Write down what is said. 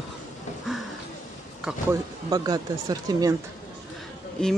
Какой богатый ассортимент. И